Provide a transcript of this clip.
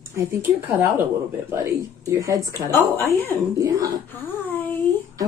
I think you're cut out a little bit, buddy. Your head's cut out. Oh, I am. Yeah. Hi.